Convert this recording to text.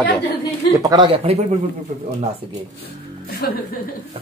ये पकड़ा गया, फड़ी फड़ी फड़ी फड़ी, फड़ी, और नस गए।